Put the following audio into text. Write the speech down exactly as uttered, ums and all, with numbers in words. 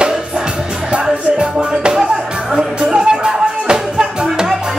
Good time. About to sit up on a good time. So right now, I need you to clap with me, right?